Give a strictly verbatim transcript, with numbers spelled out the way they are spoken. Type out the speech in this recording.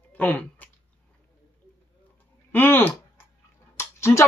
음. 음. 진짜.